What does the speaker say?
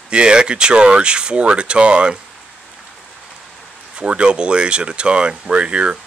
Yeah, I could charge 4 at a time. 4 double A's at a time right here.